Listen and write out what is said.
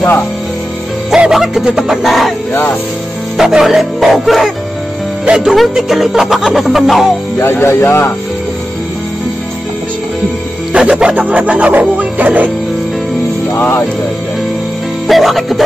Ya. Kok banget gede temen. Ya. Tapi oleh mau gue. Ya dulu tikeli telapak temen. Ya. Jadi buat yang remeh wong kelik. Ya. Kok banget gede.